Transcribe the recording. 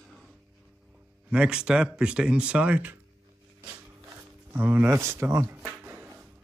Next step is the inside. And when that's done,